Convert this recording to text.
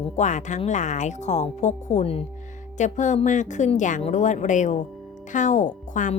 งกว่าทั้งหลายของพวกคุณ จะเพิ่มมากขึ้นอย่างรวดเร็ว เท่าความ